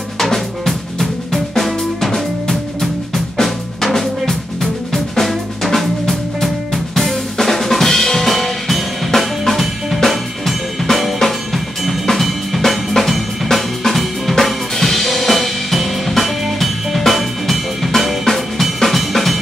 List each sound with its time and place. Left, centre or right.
0.2 s music: centre
3.3 s drum: centre
10.0 s drum kit: centre